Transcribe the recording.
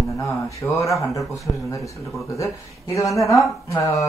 என்னன்னா ஷியோராக 100% வந்து ரிசல்ட் கொடுக்குது. இது வந்து என்ன.